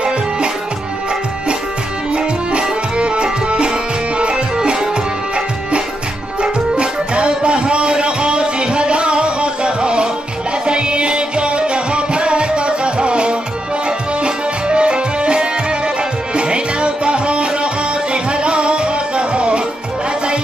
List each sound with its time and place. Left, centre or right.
2.1 s music: right
6.4 s music: right